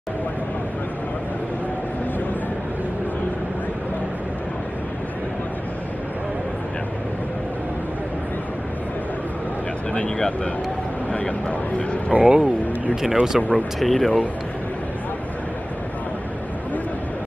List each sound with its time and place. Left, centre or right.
9.9 s speech: left
11.1 s a sound: left
12.1 s speech: right
13.0 s speech: centre
13.4 s speech: left
13.7 s speech: centre